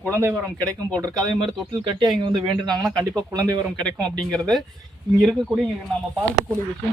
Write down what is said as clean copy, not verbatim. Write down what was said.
குழந்தை வரம் கிடைக்கும் போல் இருக்கு. அதே மாதிரி தொட்டில் கட்டி அவங்க வந்து வேண்டுனாங்கன்னா கண்டிப்பாக குழந்தை வரம் கிடைக்கும் அப்படிங்கிறது இங்க இருக்கக்கூடிய இங்க நாம பார்க்கக்கூடிய விஷயம்.